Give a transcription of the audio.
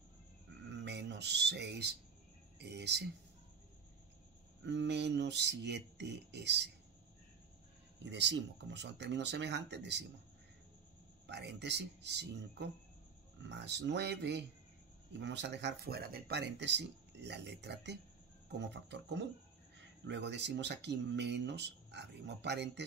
Menos 6S menos 7S. Y decimos, como son términos semejantes, decimos paréntesis 5 más 9. Y vamos a dejar fuera del paréntesis la letra T como factor común. Luego decimos aquí menos, abrimos paréntesis.